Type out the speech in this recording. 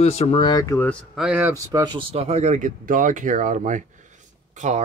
Mr. Miraculous. I have special stuff. I gotta get dog hair out of my car.